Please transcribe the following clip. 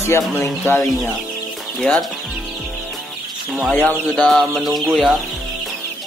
Siap melingkarinya. Lihat, semua ayam sudah menunggu ya.